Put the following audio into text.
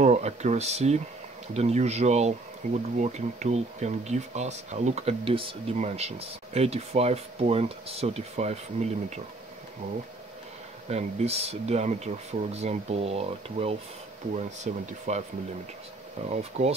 More accuracy than usual woodworking tool can give us. Look at these dimensions: 85.35 millimeter. Oh. And this diameter, for example, 12.75 millimeters. Of course,